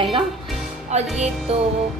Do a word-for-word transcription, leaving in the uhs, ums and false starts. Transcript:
और ये तो।